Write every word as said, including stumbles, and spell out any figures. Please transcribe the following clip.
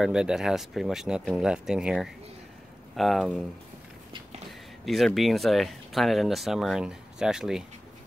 Bed that has pretty much nothing left in here. Um, these are beans I planted in the summer, and it's actually